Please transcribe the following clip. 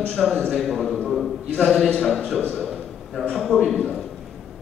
취하는 현상이 벌어져도 이사진이 잘못이 없어요. 그냥 합법입니다.